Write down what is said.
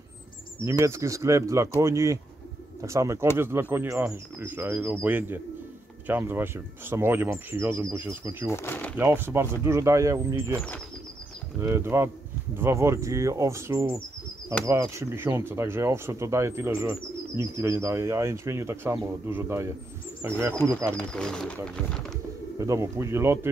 Niemiecki sklep dla koni. Tak samo kowiec dla koni, a już obojętnie. Chciałem to właśnie w samochodzie mam przywiozłem, bo się skończyło. Ja owsu bardzo dużo daję, u mnie idzie dwa worki owsu na 2-3 miesiące, także owsu to daję tyle, że nikt tyle nie daje. Ja jęczmieniu tak samo dużo daję. Także ja chudo karmię gołębie, także wiadomo, później loty.